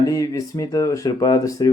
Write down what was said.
विस्मित Shripad Shri.